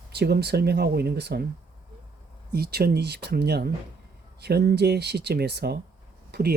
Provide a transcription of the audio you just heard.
지금 설명하고 있는 것은 2023년 현재 시점에서.